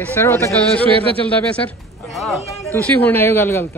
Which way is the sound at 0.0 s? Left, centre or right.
Centre.